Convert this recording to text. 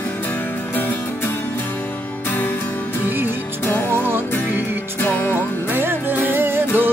Each one reach one, lend a hand.